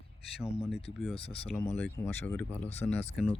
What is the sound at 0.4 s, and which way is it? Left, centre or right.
Speech, centre.